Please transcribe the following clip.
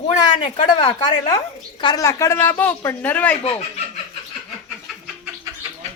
કુણા અને કડવા કારેલા, કારેલા કડવા બહુ પણ નરવાઈ બહુ.